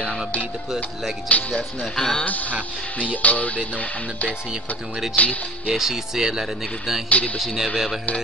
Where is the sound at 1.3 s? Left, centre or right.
Left.